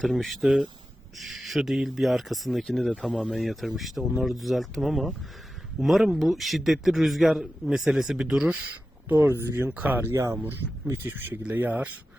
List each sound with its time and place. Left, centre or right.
0.0 s a man's voice: centre
9.2 s speech: right
9.6 s speech: right
10.1 s speech: right
10.9 s speech: right
11.5 s speech: right